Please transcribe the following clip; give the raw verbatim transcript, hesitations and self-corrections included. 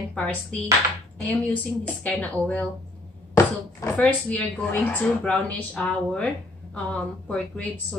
Parsley. I am using this kind of oil. So first we are going to brownish our um, pork ribs. So